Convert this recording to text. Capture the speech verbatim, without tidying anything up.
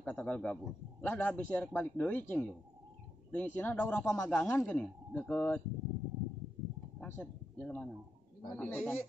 Kata Tegal Gabus. Lah dah habis rek balik deui cing yo. Ting sina ada orang pamagangan gini deket kasep jelema. Tadi.